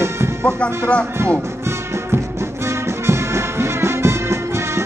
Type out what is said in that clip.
По контракту.